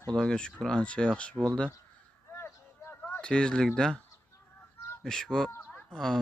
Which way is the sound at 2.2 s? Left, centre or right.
Left.